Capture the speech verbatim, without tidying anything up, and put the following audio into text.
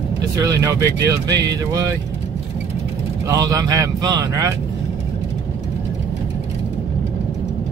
It's really no big deal to me either way. As long as I'm having fun, right?